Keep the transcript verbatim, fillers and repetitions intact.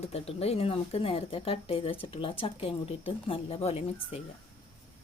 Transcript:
കൊടുത്തിട്ടുണ്ട്. ഇനി നമുക്ക് നേരത്തെ കട്ട് ചെയ്ത് വെച്ചിട്ടുള്ള ചക്കയും കൂടിയിട്ട് നല്ലപോലെ മിക്സ് ചെയ്യാം.